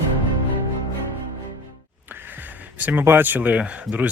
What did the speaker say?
Всі ми бачили, друзі.